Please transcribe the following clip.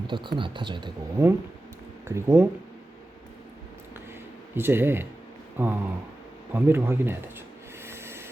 보다 크거나 같아져야 되고, 그리고 이제 범위를 확인해야 되죠.